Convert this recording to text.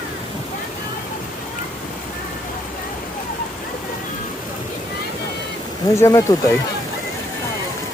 No idziemy tutaj.